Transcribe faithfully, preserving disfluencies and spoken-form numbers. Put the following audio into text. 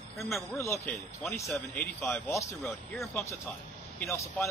Remember, we're located at twenty-seven eighty-five Walston Road here in Punxsutawney. You can also find